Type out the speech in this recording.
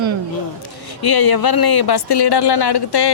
ఇక ఎవరిని బస్తీ లీడర్లను అడిగితే.